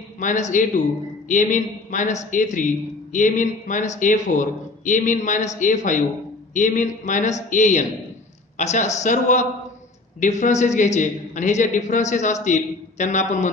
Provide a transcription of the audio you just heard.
Minus a two, a mean minus a three, a mean minus a four, a mean minus a five, a mean minus a n, अशा सर्व differences घ्यायचे आणि हे जे differences असतील त्यांना आपण म्हणतो.